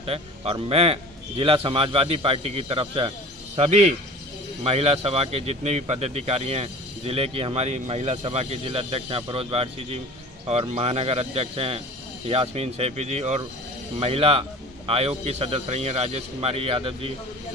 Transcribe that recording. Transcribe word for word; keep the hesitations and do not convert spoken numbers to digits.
है। और मैं जिला समाजवादी पार्टी की तरफ से सभी महिला सभा के जितने भी पदाधिकारी हैं, जिले की हमारी महिला सभा के जिला अध्यक्ष हैं अफरोज वारसी जी और महानगर अध्यक्ष हैं यास्मीन सैफी जी और महिला आयोग की सदस्य रही हैं राजेश कुमारी यादव जी।